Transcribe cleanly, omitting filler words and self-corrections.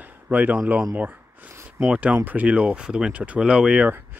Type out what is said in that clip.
Ride-on lawnmower, mow it down pretty low for the winter to allow air.